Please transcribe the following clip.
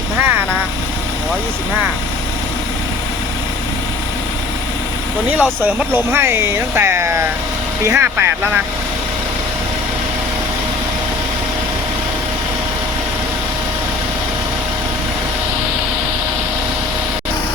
5นะฮะ125ตัวนี้เราเสริมพัดลมให้ตั้งแต่ปี 58 แล้วนะ